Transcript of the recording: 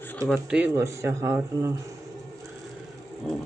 Схватилося гарно. От.